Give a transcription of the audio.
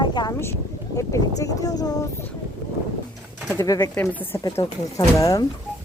Gelmiş. Hep birlikte gidiyoruz. Hadi bebeklerimizi sepete oturtalım.